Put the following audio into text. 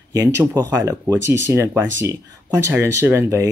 严重破坏了国际信任关系。观察人士认为，